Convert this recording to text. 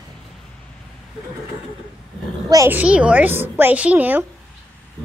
Wait, is she yours? Wait, is she new?